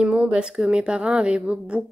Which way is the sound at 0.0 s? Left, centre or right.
Right.